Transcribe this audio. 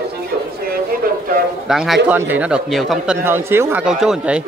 Đăng hai kênh thì nó được nhiều thông tin hơn xíu ha cô chú anh chị.